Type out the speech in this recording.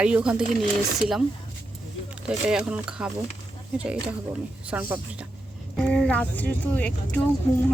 বাড়ির ওখান থেকে নিয়ে এসেছিলাম, তো এটাই এখন খাবো। এটা খাবো আমি, সন পাপড়িটা। রাত্রে তো একটু ঘুম।